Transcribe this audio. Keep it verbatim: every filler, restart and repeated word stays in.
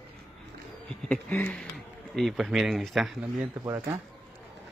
Y pues miren, ahí está el ambiente por acá.